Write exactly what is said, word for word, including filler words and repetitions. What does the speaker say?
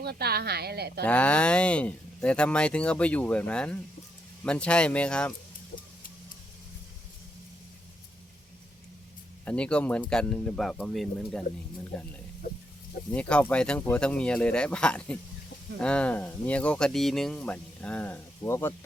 ตุ๊กตาหายแหละตอน ใช่ แต่ทำไมถึงเอาไปอยู่แบบนั้น มันใช่ไหมครับ อันนี้ก็เหมือนกันในบาปกรรมเวรเหมือนกันนี่เหมือนกันเลย นี่เข้าไปทั้งผัวทั้งเมียเลยได้บาทนี่อ่าเมียก็คดีนึงบัดนี้อ่าผัวก็